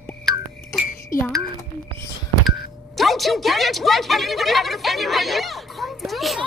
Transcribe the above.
Yeah. Don't you get it? Why can't anybody have an opinion but you? Calm down.